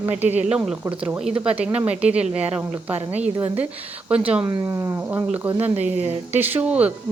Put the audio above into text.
மெட்டீரியலில் உங்களுக்கு கொடுத்துருவோம். இது பார்த்திங்கன்னா மெட்டீரியல் வேறு உங்களுக்கு பாருங்கள். இது வந்து கொஞ்சம் உங்களுக்கு வந்து அந்த டிஷ்யூ.